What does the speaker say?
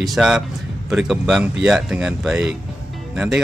Bisa berkembang biak dengan baik. Nanti.